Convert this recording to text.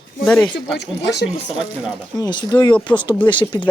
Бери. Цю бочку Так, мені вставати не треба. Ні, сюди його просто ближче.